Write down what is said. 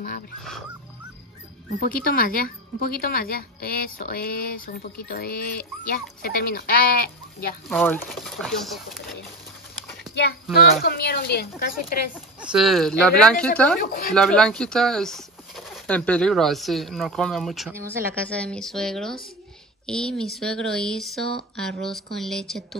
Abre. Un poquito más ya, un poquito más ya. Eso, eso, un poquito. Ya, se terminó. Ya. Ay. Escupió un poco, pero ya. Ya, Mira. Todos comieron bien, casi tres. Sí, la blanquita es en peligro así, no come mucho. Venimos a la casa de mis suegros y mi suegro hizo arroz con leche.